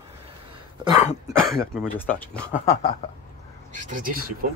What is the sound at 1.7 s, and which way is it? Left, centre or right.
Speech, centre.